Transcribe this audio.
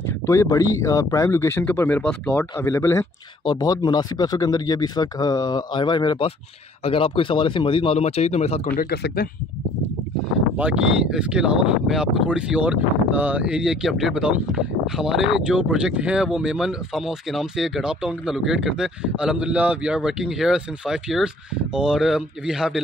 तो ये बड़ी प्राइम लोकेशन के ऊपर मेरे पास प्लॉट अवेलेबल है और बहुत मुनासिब पैसों के अंदर ये भी इस वक्त आया हुआ है मेरे पास। अगर आपको इस हवाले से मज़ीद मालूमात चाहिए तो मेरे साथ कॉन्टैक्ट कर सकते हैं। बाकी इसके अलावा मैं आपको थोड़ी सी और एरिया की अपडेट बताऊं। हमारे जो प्रोजेक्ट हैं वो मेमन फार्म हाउस के नाम से गडाप टाउन के अंदर लोकेट करते हैं। अल्हम्दुलिल्लाह we are working here since 5 years और we have.